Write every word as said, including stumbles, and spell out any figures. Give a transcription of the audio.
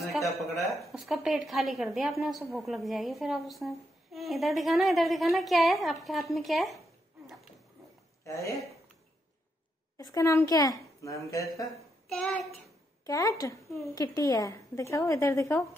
क्या पकड़ा है? उसका पेट खाली कर दिया आपने, उसे भूख लग जाएगी फिर आप उसने। इधर दिखाना, इधर दिखाना, क्या है आपके हाथ में, क्या है? क्या है? इसका नाम क्या है? नाम क्या है इसका? Cat. Cat kitty है। दिखाओ, इधर दिखाओ।